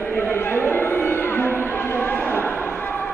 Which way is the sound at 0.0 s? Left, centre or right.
Left.